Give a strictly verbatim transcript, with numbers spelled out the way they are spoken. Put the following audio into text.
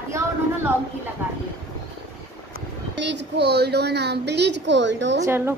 दिया और उन्होंने लॉक भी लगा दिया। प्लीज खोल दो ना, प्लीज खोल दो। चलो।